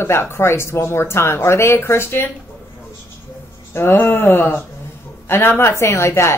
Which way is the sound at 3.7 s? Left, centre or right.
Left.